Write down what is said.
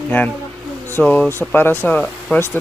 Yan. So, para sa first